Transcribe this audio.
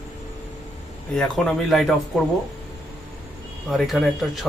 এই এখন আমি লাইট অফ করব। আর এখানে একটা।